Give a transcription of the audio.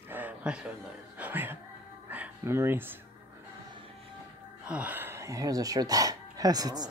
Oh, so nice. Oh, yeah. Memories. Oh, here's a shirt that has its